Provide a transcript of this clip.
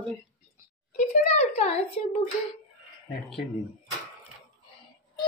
কিছুটা একটা আছে মুখে। একটা দিন।